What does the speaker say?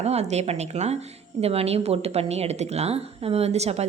அதிலே பண்ணிக்கலாம். இந்த மணியும் போட்டு பண்ணி எடுத்துக்கலாம். நம்ம வந்து சப்பாத்தி.